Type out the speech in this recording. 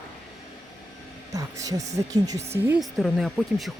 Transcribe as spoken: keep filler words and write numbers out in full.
Так, зараз закінчу з цієї сторони, а потім ще.